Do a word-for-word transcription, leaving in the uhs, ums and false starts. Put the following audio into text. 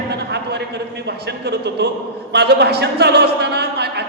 हातानं हातवारे करत मी भाषण करत होतो. माझं भाषण चालू असताना.